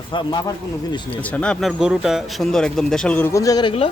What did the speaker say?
মাপার কোনো জিনিস নেই। আচ্ছা, না আপনার গরুটা সুন্দর, একদম দেশাল গরু। কোন জায়গার এগুলো?